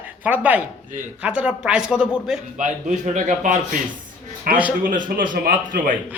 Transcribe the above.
ফরহাদ ভাই, খাঁচাটার প্রাইস কত পড়বে? ভাই 200 টাকা পার পিস, 8 দুগুণে 1600 মাত্র ভাই।